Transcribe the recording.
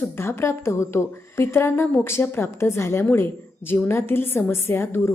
सुद्धा प्राप्त होतो. पितरांना मोक्ष प्राप्त झाल्यामुळे जीवनातील समस्या दूर.